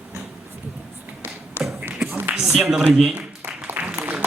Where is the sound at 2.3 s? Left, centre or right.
Centre.